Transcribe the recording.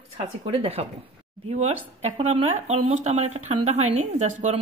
ছাঁচি করে দেখাবো। ভিউয়ার্স, এখন আমরা অলমোস্ট আমার এটা ঠান্ডা হয়নি, জাস্ট গরম।